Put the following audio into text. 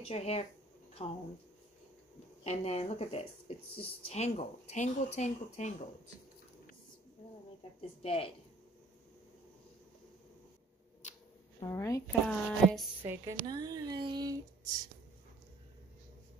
Get your hair combed, and then look at this. It's just tangled, tangled, tangled, tangled. We're gonna make up this bed. All right, guys, say goodnight.